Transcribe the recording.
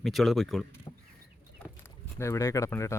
മിച്ചമുള്ളത് പൊയ്ക്കോളും. ഇവിടെ കിടപ്പുണ്ട് കേട്ടോ.